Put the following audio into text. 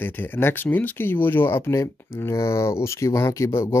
थे। Annex means कि वो जो अपने उसकी वहाँ की।